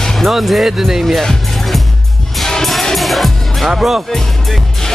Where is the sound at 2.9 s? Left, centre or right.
Centre.